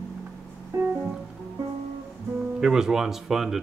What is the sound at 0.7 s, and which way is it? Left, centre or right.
Music, right.